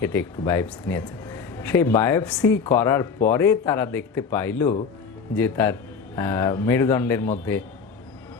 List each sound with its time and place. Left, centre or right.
0.0 s speech: centre